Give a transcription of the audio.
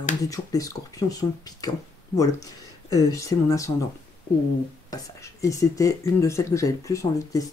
On dit toujours que les scorpions sont piquants. Voilà. C'est mon ascendant au passage. Et c'était une de celles que j'avais le plus envie de tester.